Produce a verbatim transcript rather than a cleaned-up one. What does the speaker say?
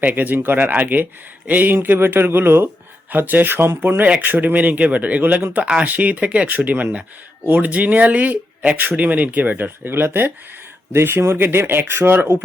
Packaging করার আগে। এই ইনকিউবেটরগুলো হচ্ছে সম্পূর্ণ একশো ডিমের ইনকিউবেটর। এগুলো কিন্তু আশি থেকে একশো ডিমের না, অরিজিনালি একশো ডিমের ইনকিউবেটর। এগুলাতে দেশি মুরগির ডিম একশোর উপর।